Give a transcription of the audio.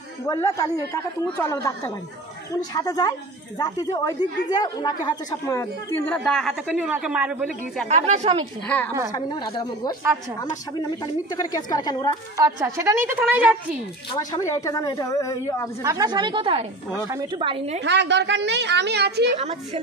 বললো তাহলে কাকা তুমি চলো ডাক্তার বাড়ি। উনি সাথে যায়, যাতে যে ওই দিক দিয়ে ওনাকে হাতে সব তিনজনের দা হাতে করে নিয়ে ওনাকে মারবে বলে গিয়েছে। আপনার স্বামী? হ্যাঁ, আমার স্বামীর নাম রাধারমন ঘোষ। আচ্ছা। আমার স্বামীর নামে তাহলে মিথ্যে করে কেস করে কেন ওরা? আচ্ছা, সেটা নিয়ে তো থানায় যাচ্ছি। আমার স্বামীর এটা জানো, এটা আপনার স্বামী কোথায়? আমার স্বামী একটু বাড়ি নেই। হ্যাঁ, দরকার নেই, আমি আছি। আমার ছেলে।